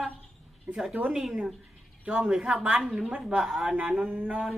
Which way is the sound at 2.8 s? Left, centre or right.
Centre.